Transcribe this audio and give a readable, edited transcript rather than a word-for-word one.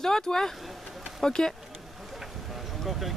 D'autres, ouais. Ok.